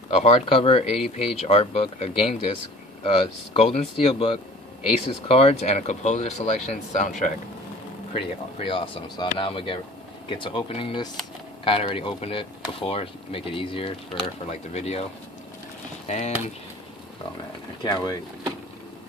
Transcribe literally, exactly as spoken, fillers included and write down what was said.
A hardcover eighty page art book, a game disc, a golden steelbook, Aces cards, and a composer selection soundtrack. Pretty, pretty awesome. So now I'm gonna get, get to opening this. Kinda already opened it before, make it easier for, for like the video. And oh man, I can't wait.